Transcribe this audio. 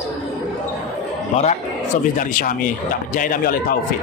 Berat servis dari Syahmi, tak berjaya diambil oleh Taufik.